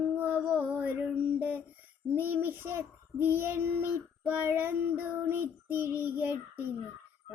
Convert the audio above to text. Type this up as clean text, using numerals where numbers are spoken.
പോരുണ്ട്. നിമിഷ എണ്ണി പഴന്തുണിത്തിരികെട്ടി.